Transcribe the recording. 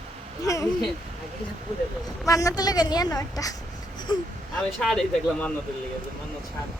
মান্নাতে লেগে নিয়ে নাও একটা। আমি শাড়ি দেখলাম মান্নতের লেগে, মান্নত শাড়ি।